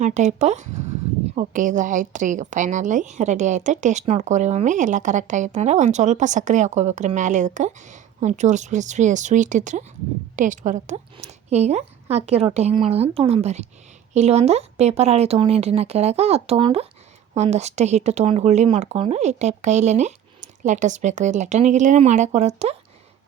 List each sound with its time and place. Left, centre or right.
0.0 s a woman's voice: right